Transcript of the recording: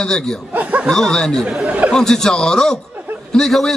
dagi. Iḍudan-iw. Ur tt-id-ttaɣeɣ ara akk. Nekk awi.